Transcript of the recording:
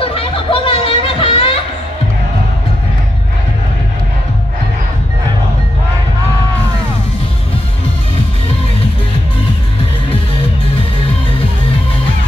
สุดท้ายของพวกเราแล้วนะคะ